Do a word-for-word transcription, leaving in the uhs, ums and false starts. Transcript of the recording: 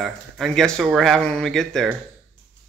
And guess what we're having when we get there?